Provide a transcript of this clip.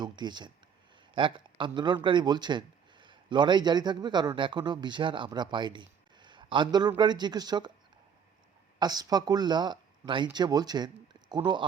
যোগ দিয়েছেন। এক আন্দোলনকারী বলছেন, লড়াই জারি থাকবে, কারণ এখনও বিচার আমরা পাইনি। আন্দোলনকারী চিকিৎসক আসফাকুল্লা নাইচে বলছেন, কোনো